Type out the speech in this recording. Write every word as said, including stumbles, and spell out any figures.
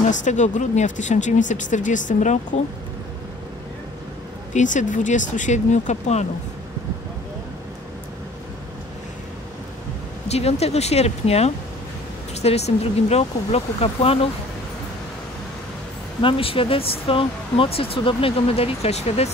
Dwunastego grudnia w tysiąc dziewięćset czterdziestym roku pięćset dwudziestu siedmiu kapłanów. dziewiątego sierpnia w czterdziestym drugim roku w bloku kapłanów mamy świadectwo mocy cudownego medalika, świadectwo.